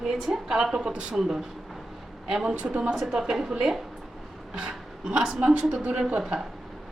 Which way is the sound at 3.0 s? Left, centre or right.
Centre.